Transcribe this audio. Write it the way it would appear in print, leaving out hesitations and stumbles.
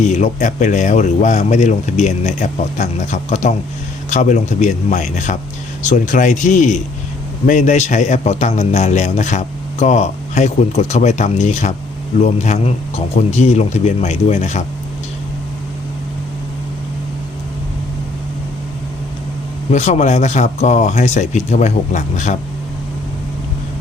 ลบแอปไปแล้ว หรือว่าไม่ได้ลงทะเบียนในแอปเป๋าตังค์นะครับ ก็ต้องเข้าไปลงทะเบียนใหม่นะครับ ส่วนใครที่ ไม่ได้ใช้แอปเป๋าตังค์นานๆแล้วนะครับ ก็ให้คุณกดเข้าไปตามนี้ครับ รวมทั้งของคนที่ลงทะเบียนใหม่ด้วยนะครับ เมื่อเข้ามาแล้วนะครับ ก็ให้ใส่พินเข้าไป 6 หลักนะครับ